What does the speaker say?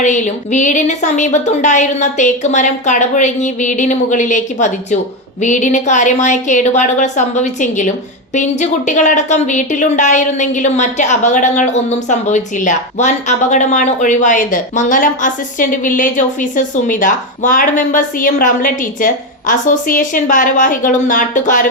മഴയിലും വീടിന് സമീപത്തുണ്ടായിരുന്ന തേക്ക് മരം കടപുഴകി വീടിന് മുകളിലേക്ക് പതിച്ചു. വീടിന് കാര്യമായ കേടുപാടുകൾ സംഭവിച്ചെങ്കിലും പിഞ്ചു കുട്ടികളടക്കം വീട്ടിലുണ്ടായിരുന്നെങ്കിലും മറ്റ് അപകടങ്ങൾ ഒന്നും സംഭവിച്ചില്ല. വൻ അപകടമാണ് ഒഴിവായത്. മംഗലം assistant village officer Sumitha, ward member CM Ramla teacher, association ഭാരവാഹികളും നാട്ടുകാരും.